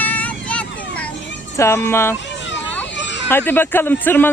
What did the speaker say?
Tamam. Hadi bakalım tırman.